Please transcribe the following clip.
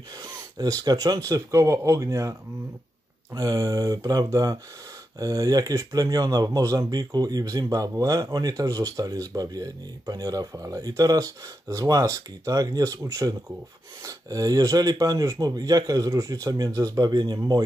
Skaczący w koło ognia, prawda, jakieś plemiona w Mozambiku i w Zimbabwe, oni też zostali zbawieni, panie Rafale. I teraz z łaski, tak, nie z uczynków. Jeżeli pan już mówi, jaka jest różnica między zbawieniem moim